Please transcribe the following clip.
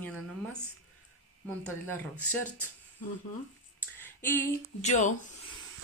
Mañana nomás montar el arroz, ¿cierto? Y yo.